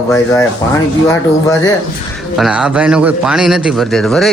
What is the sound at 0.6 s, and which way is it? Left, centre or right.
Speech, centre.